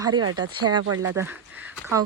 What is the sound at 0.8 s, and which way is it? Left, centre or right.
Speech, right.